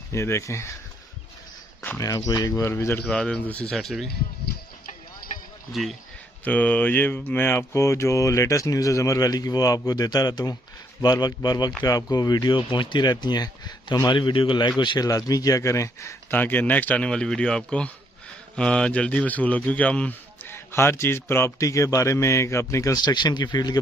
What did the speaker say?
ये देखें, मैं आपको एक बार विज़िट करा दूँ दूसरी साइड से भी जी। तो ये मैं आपको जो लेटेस्ट न्यूज़ है ज़मर वैली की वो आपको देता रहता हूँ। बार वक्त पे आपको वीडियो पहुँचती रहती हैं। तो हमारी वीडियो को लाइक और शेयर लाजमी किया करें ताकि नेक्स्ट आने वाली वीडियो आपको जल्दी वसूल हो, क्योंकि हम हर चीज़ प्रॉपर्टी के बारे में, अपनी कंस्ट्रक्शन की फील्ड के।